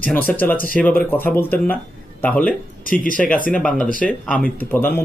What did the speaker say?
Genocide চালাচ্ছে সে ব্যাপারে কথা বলতেন না, তাহলে ঠিকই শেখ হাসিনা বাংলাদেশে আমৃত্যু প্রধানমন্ত্রী।